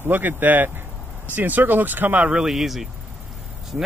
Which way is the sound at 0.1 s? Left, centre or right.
Right.